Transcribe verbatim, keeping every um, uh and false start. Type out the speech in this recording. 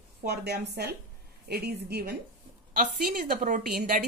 For themselves it is given. Ossein is the protein that